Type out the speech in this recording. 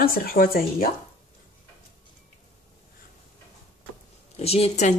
نسرحوها حتى هي. العجينة الثانية.